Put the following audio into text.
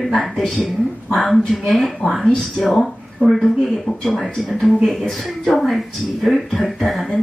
만드신 왕 중에 왕이시죠. 오늘 누구에게 복종할지는 누구에게 순종할지를 결단하면.